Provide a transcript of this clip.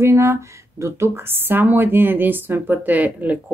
До тук само един единствен път е лекуван.